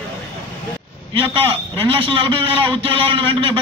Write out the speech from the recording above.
ఈ యొక్క 2,40,000 ఉద్యోగాలను వెంటనే.